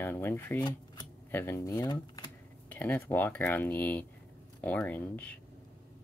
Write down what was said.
Winfrey, Evan Neal, Kenneth Walker on the orange.